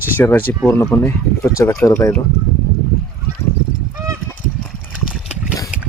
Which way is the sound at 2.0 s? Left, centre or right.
Left.